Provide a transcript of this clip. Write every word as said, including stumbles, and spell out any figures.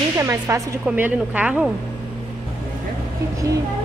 Que é mais fácil de comer ali no carro?